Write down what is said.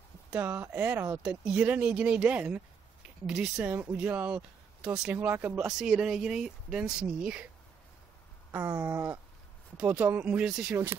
Ta éra, ten jeden jediný den, když jsem udělal toho sněhuláka, byl asi jeden jediný den sníh. A potom můžete si všimnout, že